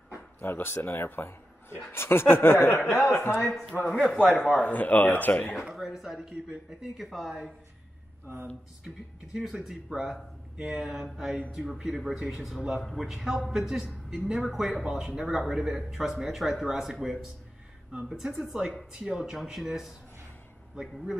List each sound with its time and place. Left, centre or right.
0.4 s speech: left
3.8 s a man's voice: centre
4.6 s speech: left
5.8 s a man's voice: centre
8.8 s a man's voice: centre
19.3 s a man's voice: centre